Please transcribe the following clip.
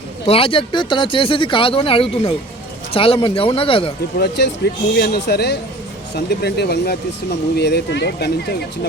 Project తన చేసేది కాదు అని అడుగుతున్నారు చాలామంది, అవునా కదా? ఇప్పుడు వచ్చే స్ప్లిట్ మూవీ అయినా సరే, సందీప్ రెడ్డి వంగా తీస్తున్న మూవీ ఏదైతే ఉందో దాని నుంచి ఒక చిన్న.